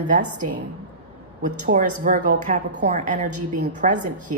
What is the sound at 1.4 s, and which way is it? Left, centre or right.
Speech, right.